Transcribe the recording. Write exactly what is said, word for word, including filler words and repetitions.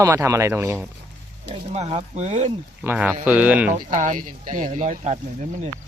เข้ามาทำอะไรตรงนี้ครับ แกจะมาหาฟืน มาหาฟืน เผาถ่านเนี่ยรอยตัดเนี่ยนั่นมันเนี่ย